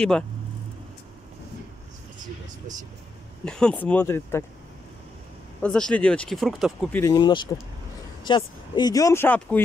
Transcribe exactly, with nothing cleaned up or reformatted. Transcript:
Спасибо. Спасибо, спасибо. Он смотрит так. Вот зашли, девочки, фруктов купили немножко. Сейчас идем шапку.